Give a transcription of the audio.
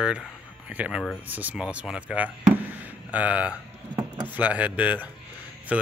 I can't remember, it's the smallest one I've got. Flathead bit.